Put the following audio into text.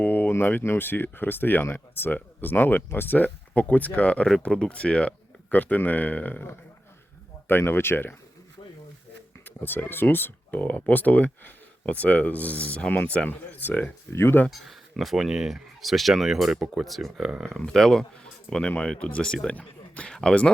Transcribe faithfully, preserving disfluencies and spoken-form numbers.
Навіть не усі християни це знали. Ось це покотська репродукція картини «Тайна вечеря». Оце Ісус, то апостоли, оце з гаманцем це Юда на фоні священної гори Покотців е, Мтело. Вони мають тут засідання. А ви знали,